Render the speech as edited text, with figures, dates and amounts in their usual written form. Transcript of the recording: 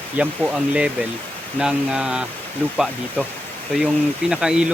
Yan po ang level ng lupa dito. So yung pinakailog.